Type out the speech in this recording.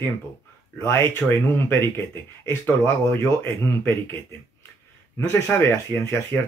Tiempo. Lo ha hecho en un periquete. Esto lo hago yo en un periquete. No se sabe a ciencia cierta.